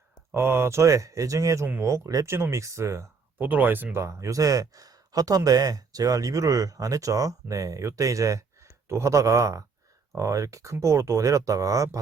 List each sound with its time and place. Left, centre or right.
0.3 s speech: right
3.3 s speech: right
3.9 s speech: right